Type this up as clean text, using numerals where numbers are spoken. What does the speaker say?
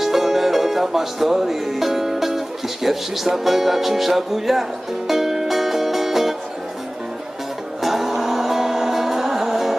Στον έρωτα μας story κι οι σκέψεις θα πετάξουν σαν πουλιά.